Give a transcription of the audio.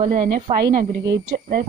തന്നെ fine aggregate, അതായത്.